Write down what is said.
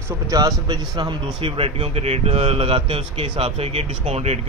150 रुपये जिस तरह हम दूसरी वैरायटियों के रेट लगाते हैं उसके हिसाब से ये डिस्काउंट रेट।